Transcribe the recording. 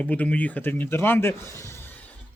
Будемо їхати в Нідерланди.